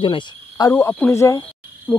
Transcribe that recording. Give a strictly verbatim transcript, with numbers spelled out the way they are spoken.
জনাইছে। আৰু আপুনি যে।